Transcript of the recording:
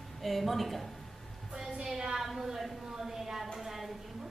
Mónica. ¿Puedo ser la moderadora del tiempo?